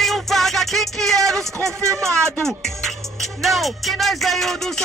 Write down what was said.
Tenho vaga, quem que era os confirmados? Não, que nós veio do